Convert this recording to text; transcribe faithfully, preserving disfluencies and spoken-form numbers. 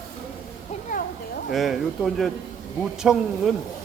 예, 이것도 이제 무청은.